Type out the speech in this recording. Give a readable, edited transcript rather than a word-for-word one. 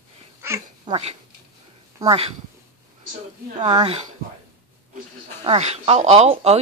Oh, oh, oh.